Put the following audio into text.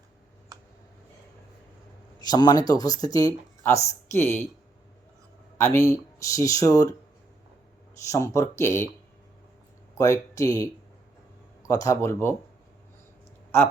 সম্মানিত উপস্থিতি, আজকে আমি শিশুর সম্পর্কে কয়েকটি কথা বলবো।